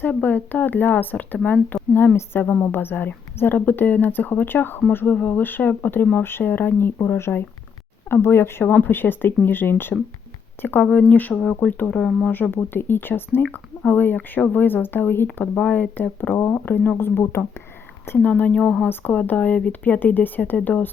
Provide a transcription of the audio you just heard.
Себе та для асортименту на місцевому базарі. Заробити на цих овочах можливо, лише отримавши ранній урожай, або якщо вам пощастить, ніж іншим. Цікавою нішовою культурою може бути і часник, але якщо ви заздалегідь подбаєте про ринок збуту. Ціна на нього складає від 50 до